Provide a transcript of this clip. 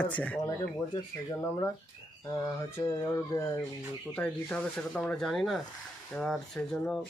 অনেকে বলছে, সেই জন্য আমরা হচ্ছে কোথায় দিতে হবে সেটা তো আমরা জানি না। এবার সেই জন্য।